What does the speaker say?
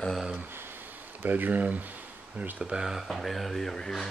Bedroom, there's the bath and vanity over here.